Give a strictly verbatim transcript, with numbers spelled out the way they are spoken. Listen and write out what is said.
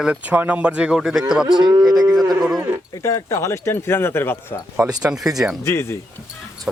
তাহলে ছয় নম্বর যে গরুটি দেখতে পাচ্ছি, এটা কি জাতের গরু? এটা একটা হলস্টেইন ফ্রিজিয়ান জাতের বাচ্চা। Holstein Friesian. জি জি। আচ্ছা।